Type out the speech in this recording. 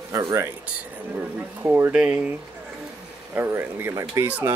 All right, and we're recording. All right, let me get my bass knob.